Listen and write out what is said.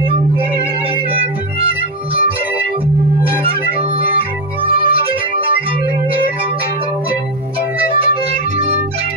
(no speech)